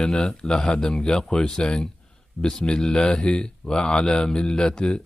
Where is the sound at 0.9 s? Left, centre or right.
Centre.